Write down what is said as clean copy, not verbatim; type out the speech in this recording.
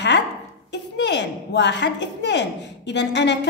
2 1 2. إذا أنا.